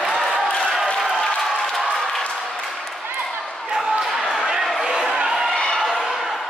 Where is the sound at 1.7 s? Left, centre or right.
Centre.